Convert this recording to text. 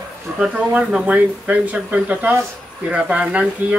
I patohwan me mwein keimwsekpen doadoahk ira pahn nantihong.